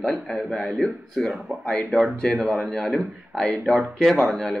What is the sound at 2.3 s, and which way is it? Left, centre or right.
A man's voice, centre.